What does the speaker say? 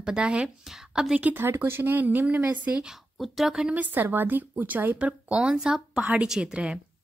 संपदा है। अब देखिए थर्ड क्वेश्चन है, निम्न में से उत्तराखंड में सर्वाधिक ऊंचाई पर कौन सा पहाड़ी क्षेत्र है?